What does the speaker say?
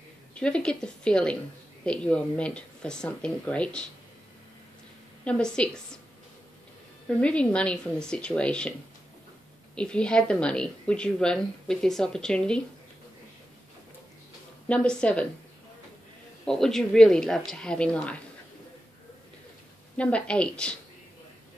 Do you ever get the feeling that you are meant for something great? Number 6, removing money from the situation. If you had the money, would you run with this opportunity? Number 7, what would you really love to have in life? Number 8,